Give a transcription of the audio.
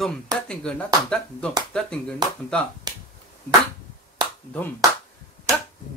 Dum ta ting na tum ta dum ta ting na tum ta di dum ta.